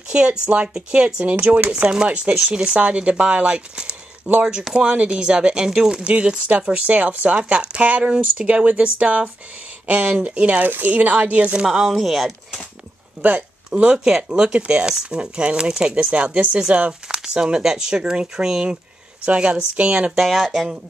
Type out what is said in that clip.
Kits, liked the kits, and enjoyed it so much that she decided to buy like larger quantities of it and do the stuff herself. So I've got patterns to go with this stuff, and, you know, even ideas in my own head. But look at this. Okay, let me take this out. This is some of that sugar and cream. So I got a scan of that, and